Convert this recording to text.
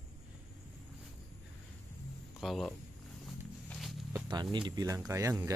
Kalau petani dibilang kaya enggak.